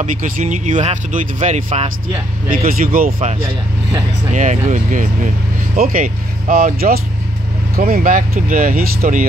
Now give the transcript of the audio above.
Because you have to do it very fast. Because you go fast. Yeah, exactly. Yeah, good. Okay, just coming back to the history.